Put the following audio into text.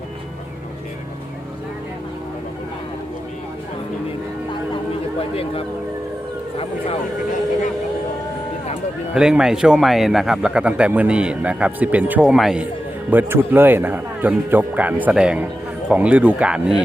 มีจะปล่อยเพลงครับ 3 โมงเช้า ติดตามด้วยพี่น้อง เพลงใหม่โชว์ใหม่นะครับ แล้วก็ตั้งแต่มื้อนี้นะครับสิเป็นโชว์ใหม่เบิดชุดเลยนะครับ จนจบการแสดงของฤดูกาลนี้